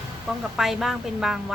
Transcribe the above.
ป้อมก็ไปบ้างเป็นบาง